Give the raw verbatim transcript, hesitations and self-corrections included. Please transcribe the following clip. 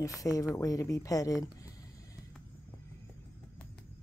Your favorite way to be petted.